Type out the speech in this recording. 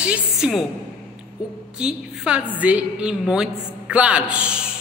O que fazer em Montes Claros?